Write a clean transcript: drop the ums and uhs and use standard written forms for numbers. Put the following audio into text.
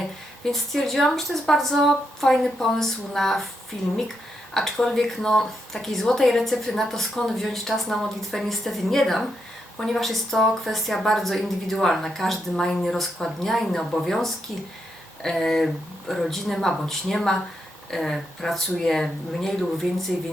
Więc stwierdziłam, że to jest bardzo fajny pomysł na filmik, aczkolwiek no, takiej złotej recepty na to, skąd wziąć czas na modlitwę, niestety nie dam, ponieważ jest to kwestia bardzo indywidualna. Każdy ma inny rozkład dnia, inne obowiązki, rodzinę ma bądź nie ma, pracuje mniej lub więcej.